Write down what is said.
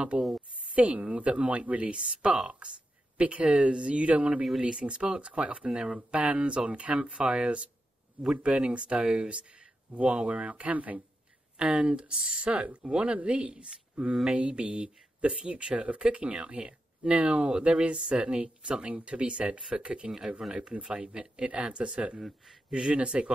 Thing that might release sparks, because you don't want to be releasing sparks. Quite often there are bans on campfires, wood-burning stoves while we're out camping. And so one of these may be the future of cooking out here. Now, there is certainly something to be said for cooking over an open flame. It adds a certain je ne sais quoi.